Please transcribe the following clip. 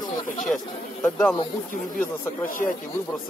Этой части. Тогда, ну, будьте любезны, сокращайте выбросы.